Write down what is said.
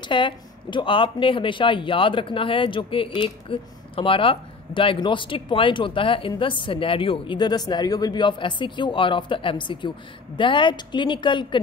है जो आपने हमेशा याद रखना है, जो कि एक हमारा डायग्नोस्टिक पॉइंट होता है in the scenario, either the scenario will be of SCQ or of the MCQ, that clinical.